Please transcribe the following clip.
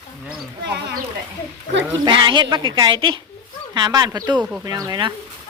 ไปหาเฮ็ดบักไกลๆติ หาบ้านประตูผู้พี่น้องเลยเนาะ.